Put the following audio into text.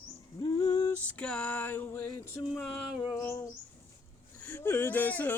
Blue sky away tomorrow. There's a